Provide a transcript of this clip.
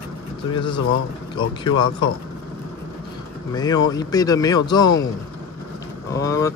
这边是什么？哦，QR code，没有一倍的没有中。哦。